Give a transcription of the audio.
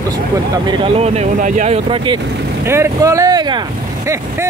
50.000 galones, uno allá y otro aquí. El colega.